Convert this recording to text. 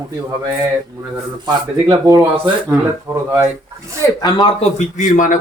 ভাবে মনে করেন পার ডে যেগুলা বড় আছে এগুলা খরচ হয়। আমার তো বিক্রির মানে।